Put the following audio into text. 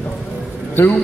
Who?